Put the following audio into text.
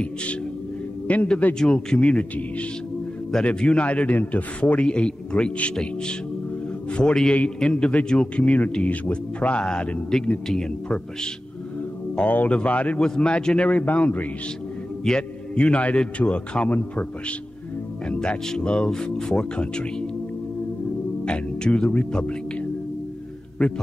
Individual communities that have united into 48 great states. 48 individual communities with pride and dignity and purpose, all divided with imaginary boundaries, yet united to a common purpose, and that's love for country and to the Republic.